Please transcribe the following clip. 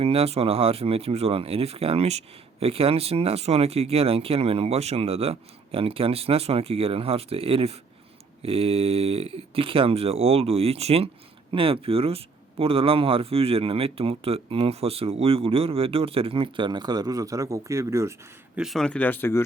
Sonra harfi metimiz olan elif gelmiş ve kendisinden sonraki gelen kelimenin başında da, yani kendisinden sonraki gelen harfte elif dik hemze olduğu için ne yapıyoruz? Burada lam harfi üzerine meddi munfasılı uyguluyor ve 4 elif miktarına kadar uzatarak okuyabiliyoruz. Bir sonraki derste görüşmek.